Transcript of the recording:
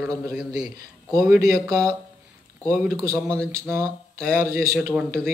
జరిగింది. కోవిడ్కు సంబంధించిన తయారు చేసేటువంటిది.